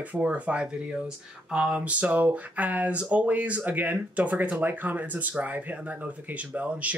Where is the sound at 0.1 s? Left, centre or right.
Right.